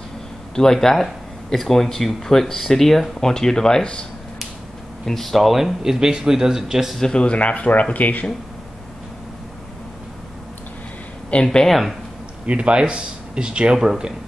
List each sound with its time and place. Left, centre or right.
0.6 s speech: centre
5.0 s speech: centre
7.0 s speech: left
11.4 s speech: centre
12.4 s speech: right